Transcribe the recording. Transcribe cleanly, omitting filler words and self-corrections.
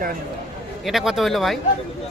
এটা কত হলো ভাই?